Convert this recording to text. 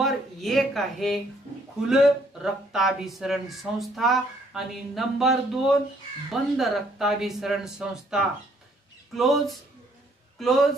1 आहे खुलं रक्ताभिसरण संस्था आणि नंबर 2 बंद रक्ताभिसरण संस्था, क्लोज.